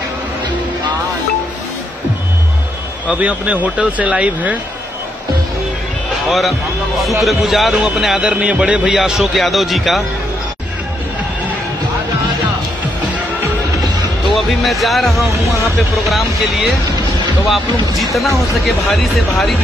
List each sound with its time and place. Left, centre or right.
3.1 s speech: centre
6.2 s a man's voice: centre
14.2 s a man's voice: centre
18.7 s a man's voice: centre